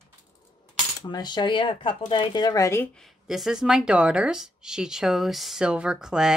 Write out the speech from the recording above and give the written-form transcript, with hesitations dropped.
I'm going to show you a couple that I did already. This is my daughter's. She chose silver clay.